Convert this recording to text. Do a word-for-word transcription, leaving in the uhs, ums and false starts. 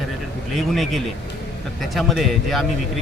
Related कुठलेही गुन्हे केले तर त्याच्यामध्ये जे आम्ही विक्री.